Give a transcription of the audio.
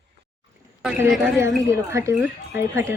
सगळ्यात आधी आम्ही गेलो फाट्यावर आणि फाट्यावर.